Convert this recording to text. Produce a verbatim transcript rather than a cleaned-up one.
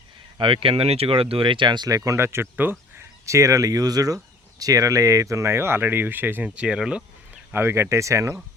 అవి కింద నుంచి కూడా దూరే ఛాన్స్ లేకుండా చుట్టూ చీరలు, యూజ్డ్ చీరలు ఏవైతున్నాయో, ఆల్రెడీ యూజ్ చేసిన చీరలు అవి కట్టేశాను.